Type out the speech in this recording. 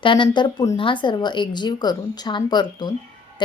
त्यानंतर पुन्हा सर्व एकजीव करून छान परतून.